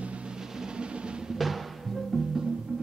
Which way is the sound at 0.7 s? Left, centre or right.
Right.